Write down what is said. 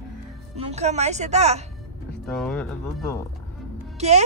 Nunca mais você dá. Então eu não dou. Quê?